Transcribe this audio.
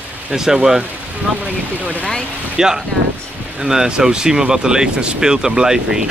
En zo, Een wandelingetje door de wijk. Ja. Inderdaad. En zo zien we wat er leeft en speelt en blijven in.